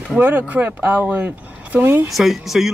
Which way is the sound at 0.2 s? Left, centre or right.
Right.